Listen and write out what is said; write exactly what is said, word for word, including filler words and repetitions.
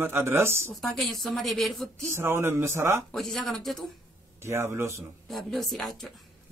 ድረስ Gooftaan keenya Yesuus amma deebi'ee dhufutti ስራውን የሚሰራ hojii isaa kan hojjetu ዲያብሎስ ነው። Diyaabiloosidha jechuudha.